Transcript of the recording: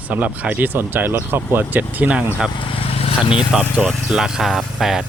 สำหรับใครที่สนใจรถครอบครัว 7 ที่นั่งครับ คันนี้ตอบโจทย์ราคา